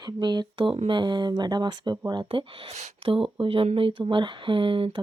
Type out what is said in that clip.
মেয়ের তো ম্যাডাম আসবে পড়াতে, তো ওই জন্যই তোমার।